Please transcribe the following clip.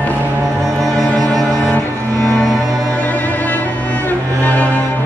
(no speech)